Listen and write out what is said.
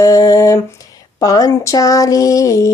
Panchali.